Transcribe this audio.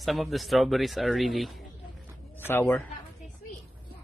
Some of the strawberries are really sour.